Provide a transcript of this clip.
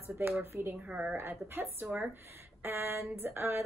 That's what they were feeding her at the pet store. And